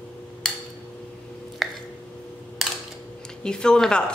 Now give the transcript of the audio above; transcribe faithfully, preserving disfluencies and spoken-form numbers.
You fill them about